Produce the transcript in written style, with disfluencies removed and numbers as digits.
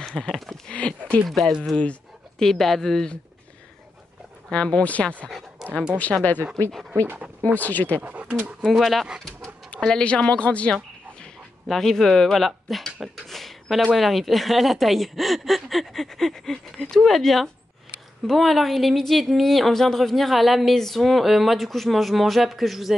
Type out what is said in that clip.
T'es baveuse, t'es baveuse. Un bon chien, ça. Un bon chien baveux. Oui, oui, moi aussi je t'aime. Donc voilà. Elle a légèrement grandi, hein. Elle arrive, voilà. Voilà où elle arrive, à la taille. Tout va bien. Bon, alors il est midi et demi, on vient de revenir à la maison. Moi, du coup, je mange mon job que je vous